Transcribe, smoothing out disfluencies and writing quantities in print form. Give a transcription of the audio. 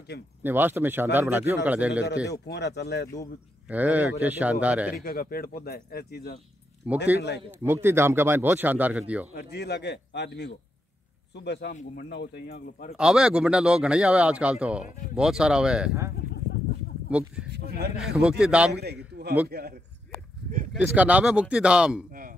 नहीं वास्तव में शानदार बना दियो कल देख लेते। फुहारा चल है, क्या शानदार है। तरीके का पेड़ पौधा है, ये चीज मुक्ति धाम का मायने बहुत शानदार कर दियो। और जी लगे आदमी को सुबह शाम घूमना हो चाहिए पार्क आवे घूमना लोग घना ही आवे आजकल तो बहुत सारा आवे। मुक्ति धाम, इसका नाम है मुक्ति धाम।